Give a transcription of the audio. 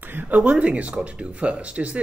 One thing it's got to do first is this.